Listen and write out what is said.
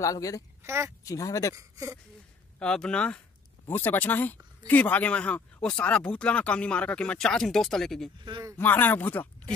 लाल हो गया दे। हाँ। चिन्हा है देख। अब ना भूत से बचना है, फिर भागे मैं। हाँ, वो सारा भूत ला ना काम नहीं मारा करके मैं चार झन दोस्त लेके गए। मारना है भूत ला।